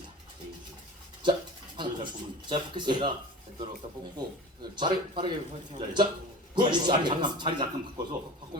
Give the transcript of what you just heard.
자, 하나 제가 뽑겠습니다. 대표로 딱 뽑고 빠르게 화이팅. 자, 보여주시죠. 자리 잠깐 바꿔서.